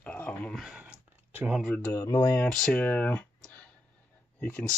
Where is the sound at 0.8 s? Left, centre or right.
Right.